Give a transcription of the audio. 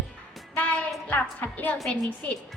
ได้รับคัดเลือกเป็นนิสิต